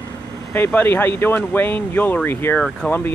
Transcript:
Hey buddy, how you doing? Wayne Ulery here, Columbia,